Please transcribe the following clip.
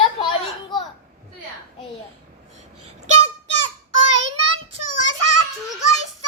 버린 거예요. 깨깨 어이는 추워서 죽어 있어.